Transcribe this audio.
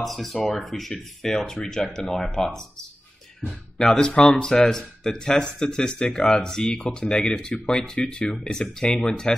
Or if we should fail to reject the null hypothesis. Now this problem says the test statistic of z equal to negative 2.22 is obtained when test